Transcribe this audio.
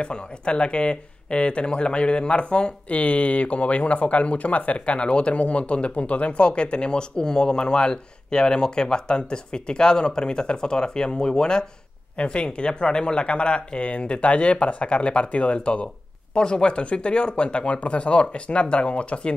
Esta es la que tenemos en la mayoría de smartphones y, como veis, una focal mucho más cercana. Luego tenemos un montón de puntos de enfoque, tenemos un modo manual que ya veremos que es bastante sofisticado, nos permite hacer fotografías muy buenas. En fin, que ya exploraremos la cámara en detalle para sacarle partido del todo. Por supuesto, en su interior cuenta con el procesador Snapdragon